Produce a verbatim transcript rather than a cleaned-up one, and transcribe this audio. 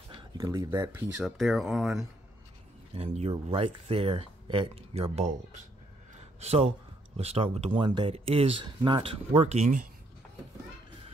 You can leave that piece up there on, and you're right there at your bulbs. So let's start with the one that is not working.